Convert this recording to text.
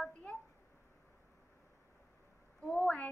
होती है?